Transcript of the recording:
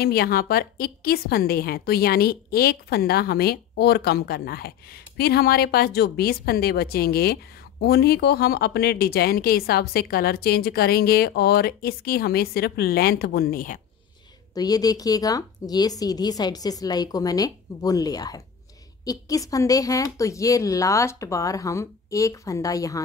यहाँ पर 21 फंदे हैं, तो यानी एक फंदा हमें और कम करना है। फिर हमारे पास जो 20 फंदे बचेंगे उन्हीं को हम अपने डिजाइन के हिसाब से कलर चेंज करेंगे और इसकी हमें सिर्फ लेंथ बुननी है। तो ये देखिएगा, ये सीधी साइड से सिलाई को मैंने बुन लिया है। 21 फंदे हैं, तो ये लास्ट बार हम एक फंदा यहाँ।